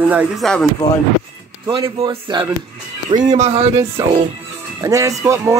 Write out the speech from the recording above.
Tonight, just having fun. 24/7, bringing my heart and soul. And that's what more.